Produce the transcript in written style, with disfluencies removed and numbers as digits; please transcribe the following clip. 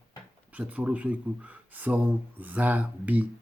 Przetworów w słoiku są zabite.